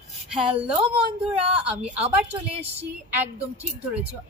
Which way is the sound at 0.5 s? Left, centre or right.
Right.